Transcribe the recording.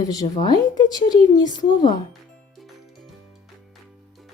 Вживаєте чарівні слова?